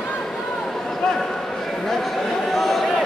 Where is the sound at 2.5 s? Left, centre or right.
Centre.